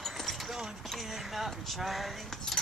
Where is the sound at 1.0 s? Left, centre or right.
Centre.